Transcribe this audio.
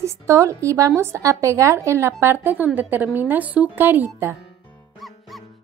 Resistol y vamos a pegar en la parte donde termina su carita.